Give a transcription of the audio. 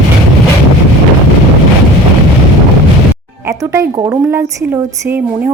এতটাই গরম লাগছিল যে মনে